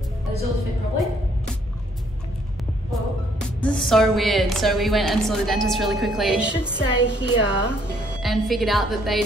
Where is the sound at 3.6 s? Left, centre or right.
Centre.